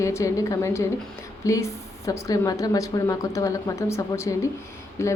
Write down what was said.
Share చేయండి, comment చేయండి. Please subscribe మాత్రం మర్చిపోండి. మా కొత్త వాళ్ళకి మాత్రం సపోర్ట్ చేయండి. ఇలా.